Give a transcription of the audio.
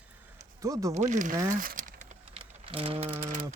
То доволі не